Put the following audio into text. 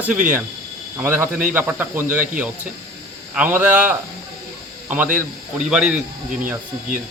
Civilian, আমাদের হাতে নেই ব্যাপারটা কোন জায়গায় কী হচ্ছে। আমরা আমাদের পরিবারের যিনি গিয়ে।